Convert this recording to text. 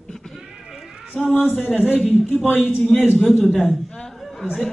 Someone said, I said, if you keep on eating, he's going to die. He said,